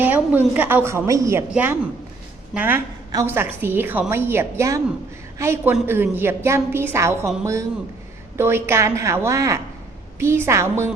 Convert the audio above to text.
แล้วมึงก็เอาเขามาเหยียบย่ำ นะ เอาศักดิ์ศรีเขามาเหยียบย่ำให้คนอื่นเหยียบย่ำพี่สาวของมึง โดยการหาว่า พี่สาวมึง